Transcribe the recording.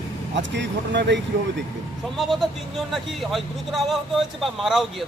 আজকে এই ঘটনাটাই কিভাবে দেখবেন? সম্ভবত তিনজন নাকি হয় গুরুতর আহত হয়েছে বা মারাও গিয়েছে।